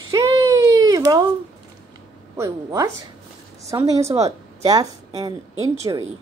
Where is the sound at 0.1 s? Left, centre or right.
Centre.